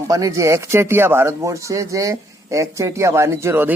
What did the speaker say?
কোম্পানির যে একচেটিয়া ভারতবর্ষে যে একচেটিয়া বাণিজ্যের।